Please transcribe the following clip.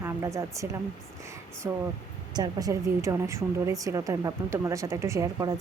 আমরা যাচ্ছিলাম। সো চারপাশের ভিউটা অনেক সুন্দরই ছিল, তো আমি ভাবলাম তোমাদের সাথে একটু শেয়ার করা।